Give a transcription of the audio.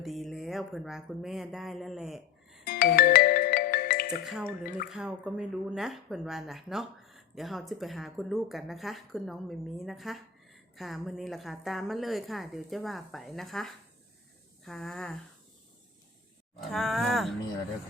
ดีแล้วเพิ่นว่าคุณแม่ได้แล้วแหละแต่ จะเข้าหรือไม่เข้าก็ไม่รู้นะเพิ่นว่านะเนาะเดี๋ยวเราจะไปหาคุณลูกกันนะคะ คุณน้องเมมี่นะคะ ค่ะมื้อนี้ล่ะค่ะตามมาเลยค่ะ เดี๋ยวจะว่าไปนะคะ ค่ะ ค่ะ น้องมีมีอะไรเด้อ